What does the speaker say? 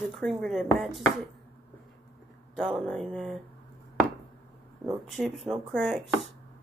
The creamer that matches it, $1.99. No chips, no cracks.